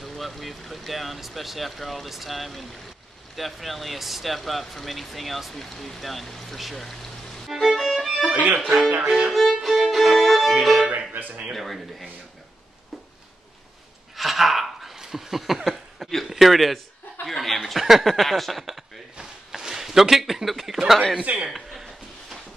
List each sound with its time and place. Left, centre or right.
0.0 s speech: centre
8.3 s music: right
9.0 s music: centre
9.3 s violin: centre
10.6 s music: centre
10.9 s music: right
11.5 s speech: centre
14.1 s a sound: centre
16.3 s speech: centre
19.1 s a sound: centre
21.2 s a man's voice: right
21.5 s a sound: centre